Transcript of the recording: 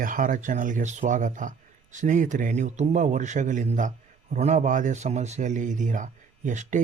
ಪರಿಹಾರ ಚಾನಲ್ಗೆ ಸ್ವಾಗತ. ಸ್ನೇಹಿತರೆ, ನೀವು ತುಂಬ ವರ್ಷಗಳಿಂದ ಋಣಬಾಧೆ ಸಮಸ್ಯೆಯಲ್ಲಿ ಇದ್ದೀರಾ. ಎಷ್ಟೇ.